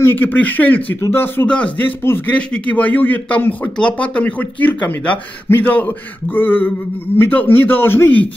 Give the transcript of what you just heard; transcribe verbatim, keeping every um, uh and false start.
Пришельцы, туда-сюда, здесь пусть грешники воюют там хоть лопатами, хоть кирками, да, мы, дол, мы дол, не должны идти.